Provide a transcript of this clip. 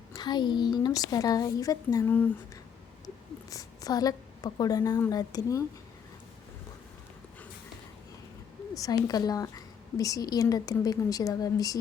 Hi, ನಮಸ್ಕಾರ. ಇವತ್ತು ನಾನು ಪಾಲಕ್ ಪಕೋಡನ ಮಾಡತ್ತೀನಿ. ಸಾಯಂಕಾಲ ಬಿಸಿ ಏನರ ತಿನ್ಬೇಕು ಅನ್ಸಿದಾಗ ಬಿಸಿ.